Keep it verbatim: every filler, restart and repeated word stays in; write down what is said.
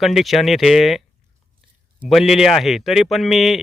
Condition येथे बनलेली आहे. तरी पण मी.